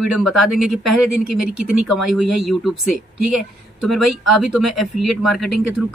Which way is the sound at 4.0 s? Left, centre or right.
Right.